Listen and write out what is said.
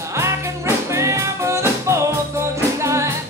I can remember the 4th of July.